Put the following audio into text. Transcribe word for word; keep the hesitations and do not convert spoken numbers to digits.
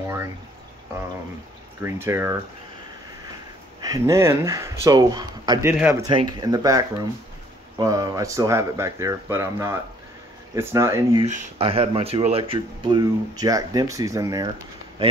Warren, um, Green Terror. And then, so I did have a tank in the back room. Uh, I still have it back there, but I'm not, it's not in use. I had my two electric blue Jack Dempsey's in there.